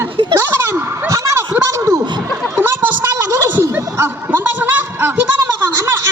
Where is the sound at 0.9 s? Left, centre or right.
Right.